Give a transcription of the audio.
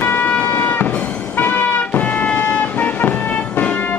(no speech)